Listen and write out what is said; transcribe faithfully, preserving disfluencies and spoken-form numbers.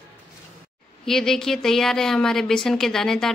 ये देखिए तैयार है हमारे बेसन के दानेदार।